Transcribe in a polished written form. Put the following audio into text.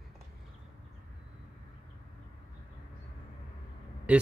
Et